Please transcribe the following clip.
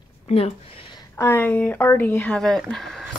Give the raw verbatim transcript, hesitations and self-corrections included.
Now, I already have it.